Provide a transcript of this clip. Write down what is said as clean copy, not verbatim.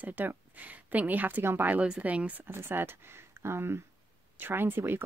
So don't think that you have to go and buy loads of things. As I said, try and see what you've got.